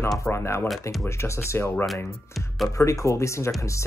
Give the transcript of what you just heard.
An offer on that one. I think it was just a sale running, but pretty cool. These things are considered.